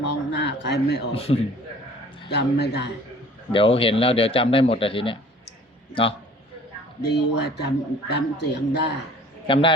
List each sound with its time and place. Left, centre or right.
0.3 s speech: left
1.1 s a man's voice: left
2.3 s speech: left
3.5 s a man's voice: left
7.0 s speech: left
9.5 s a man's voice: left